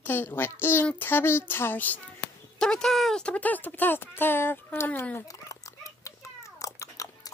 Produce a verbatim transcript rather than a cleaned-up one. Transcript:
We're eating Tubby Toast. Tubby Toast, Tubby Toast, Tubby Toast, Tubby Toast. Mm.